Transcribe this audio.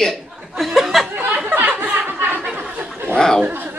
Wow.